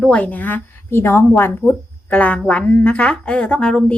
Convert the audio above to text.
ด้วยนะคะพี่น้องวันพุธกลางวันนะคะ เออต้องอารมณ์ดี